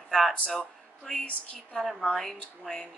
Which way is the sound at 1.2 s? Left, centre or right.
Left.